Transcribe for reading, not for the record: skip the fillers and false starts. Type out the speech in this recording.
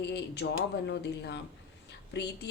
Job ಅನ್ನೋದಿಲ್ಲ, ಪ್ರೀತಿ.